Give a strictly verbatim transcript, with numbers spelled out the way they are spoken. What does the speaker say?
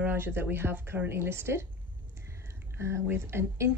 Raja that we have currently listed, uh, with an